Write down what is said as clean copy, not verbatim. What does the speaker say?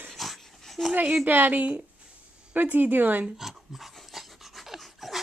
Is that your daddy? What's he doing?